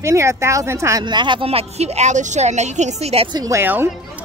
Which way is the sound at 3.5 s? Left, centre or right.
Right.